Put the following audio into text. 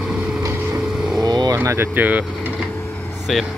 โอ้น่าจะเจอ เศษ